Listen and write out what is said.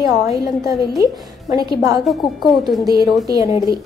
Oil అంతా వెళ్ళి మనకి బాగా కుక్ అవుతుంది రోటీ అనేది.